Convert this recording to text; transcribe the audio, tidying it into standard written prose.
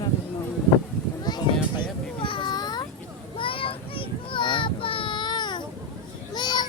Mamaya pa yan, bibili pa sila ticket. Malaki guava.